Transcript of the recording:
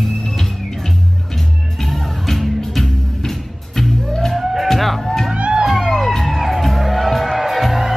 Yeah.